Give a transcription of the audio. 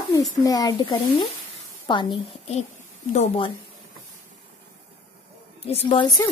इसमें ऐड करेंगे पानी, 1-2 बॉल इस बॉल से।